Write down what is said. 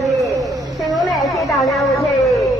စင်ကုန်းနဲ့အရှိတောင်တန်းကိုဖြတ်၍